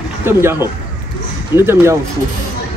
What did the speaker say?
Tɛ́ mi já xɔ? Nǔ tɛ́ mi já xɔ fó?